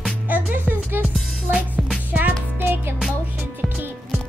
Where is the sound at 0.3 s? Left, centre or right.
Right.